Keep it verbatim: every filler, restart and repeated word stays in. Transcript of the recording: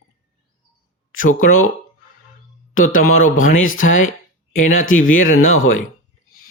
છોકરો તો તમારો ભાણેજ થાય, એનાથી વેર ન હોય.